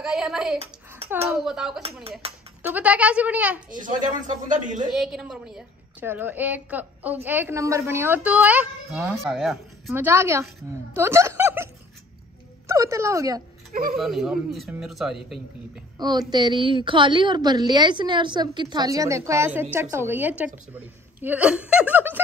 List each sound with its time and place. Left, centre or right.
0.0 s speech: centre
2.1 s speech: right
2.6 s speech: centre
3.8 s speech: right
4.9 s a woman's voice: centre
13.9 s speech: centre
16.0 s a woman's voice: centre